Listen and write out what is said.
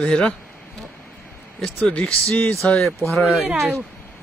हेर, यस्तो रिक्सी छ पोखरा।